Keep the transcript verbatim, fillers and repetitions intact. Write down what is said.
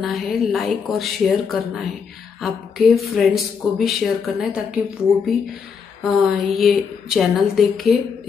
है, लाइक और शेयर करना है, आपके फ्रेंड्स को भी शेयर करना है ताकि वो भी ये चैनल देखे।